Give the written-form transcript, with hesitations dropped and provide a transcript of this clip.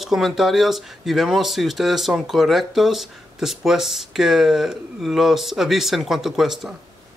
Comentarios y vemos si ustedes son correctos después que los avisen cuánto cuesta.